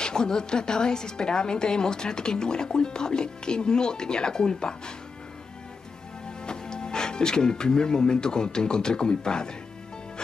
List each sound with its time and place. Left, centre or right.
0.0 s a woman's voice: centre
6.4 s speech: centre